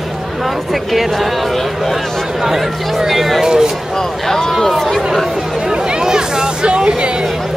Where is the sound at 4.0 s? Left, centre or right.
Centre.